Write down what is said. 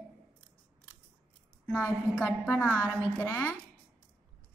நான் இப்படி கட் பண்ண ஆரம்பிக்கிறேன்.